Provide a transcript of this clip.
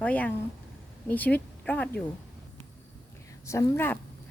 ก็ยัง มีชีวิตรอดอยู่ สำหรับ